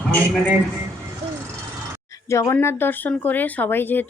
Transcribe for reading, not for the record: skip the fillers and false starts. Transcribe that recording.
5 minutes. Jagannath দর্শন করে সবাই যেহেতু।